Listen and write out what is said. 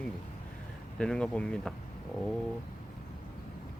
되는가 봅니다. 오.